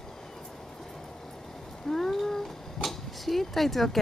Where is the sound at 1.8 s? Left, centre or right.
Centre.